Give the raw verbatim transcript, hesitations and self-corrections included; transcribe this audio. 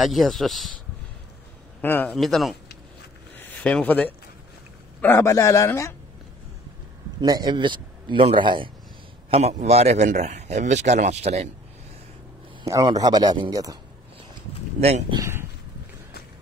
අජිහසස් මිතනු ෆෙමුෆදේ රහ බලාලානම නේ එව්වෙස් ලොන් රහය හම වාරේ වෙන් රහ එව්වෙස් කාල මස්සලෙන් අවන් රහ බලා ෆින්ගත දැන්.